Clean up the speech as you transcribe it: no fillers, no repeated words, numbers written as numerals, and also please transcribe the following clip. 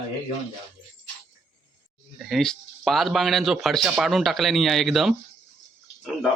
हे घेऊन जा. हे पाच बांगड्यांचो फडशा पाडून टाकल्यानी या एकदम.